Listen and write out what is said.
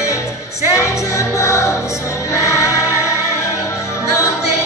Zijn ze boos op mij? Dan